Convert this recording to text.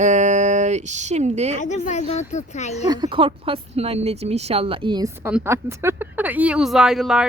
Şimdi Hadi bana tutayım. Korkmazsın anneciğim, inşallah iyi insanlardır. İyi uzaylılar.